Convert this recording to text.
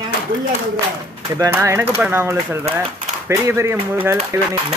இப்போ நான் எனக்கு நான் உங்களுக்கு சொல்கிறேன், பெரிய பெரிய முள்கள்.